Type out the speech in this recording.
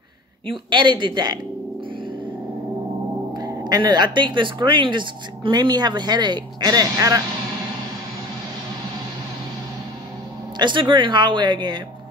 You edited that. And I think the screen just made me have a headache. Edit, edit. It's the green hallway again.